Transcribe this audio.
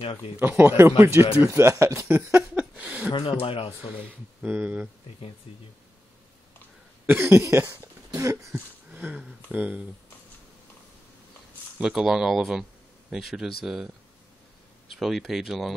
Yeah, okay. Why would you do that? Turn the light off so they can't see you. Yeah. Look along all of them. Make sure there's probably a page along.